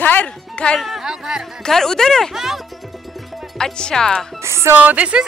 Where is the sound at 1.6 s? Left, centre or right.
Centre.